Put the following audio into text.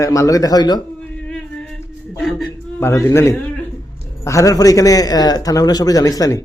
মার লগে দেখা হইলো 12 দিন না নি? হারার পরে এখানে থানা উনা সবরে জানাইছিলা নি?